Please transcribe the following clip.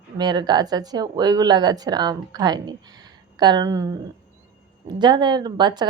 গাছ আছে, ওইগুলা গাছের আম খাইনি, কারণ যাদের বাচ্চা।